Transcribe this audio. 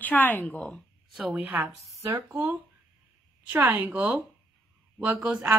Triangle. So we have circle, triangle. What goes